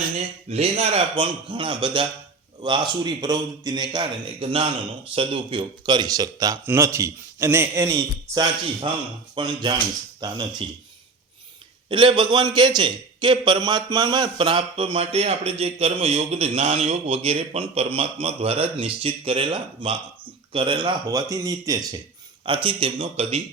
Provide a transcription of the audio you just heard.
લેનારા પણ ઘણા બધા આસુરી પ્રવૃત્તિને કારણે જ્ઞાનનો સદુપયોગ કરી શકતા નથી અને એની સાચી ભાવના પણ જાણી શકતા નથી. એટલે ભગવાન કહે છે કે પરમાત્મામાં પ્રાપ્ત માટે આપણે જે કર્મયોગ, જ્ઞાન યોગ વગેરે પણ પરમાત્મા દ્વારા જ નિશ્ચિત કરેલા હોવાથી નિત્ય છે. આથી તેમનો કદી